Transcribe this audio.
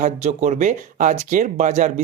সাহায্য করবে আজকের বাজার।